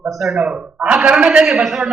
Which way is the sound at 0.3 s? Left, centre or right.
Centre.